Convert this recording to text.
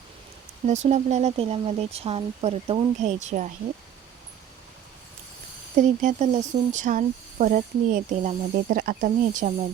लसूण आपल्याला तेलामध्ये छान परतवून घ्यायची आहे. तर इथे आता लसूण छान परतली आहे तेलामध्ये. तर आता मी ह्याच्यामध्ये